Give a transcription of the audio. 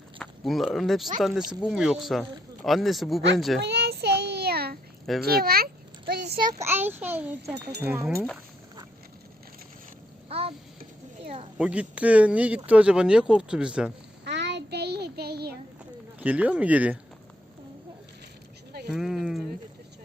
Bunların hepsinin annesi bu mu yoksa? Annesi bu bence. Bu ne seviyor? Evet. Ki var. Bu çok ay seviyor köpekler. Hı hı. O gidiyor. O gitti. Niye gitti acaba? Niye korktu bizden? Aa, değil değil. Geliyor mu geri? Hmm.